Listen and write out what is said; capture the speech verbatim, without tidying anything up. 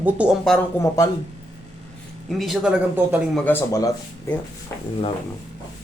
Buto ang parang kumapal. Hindi siya talagang totaling maga sa balat. Kaya, yun lang, no.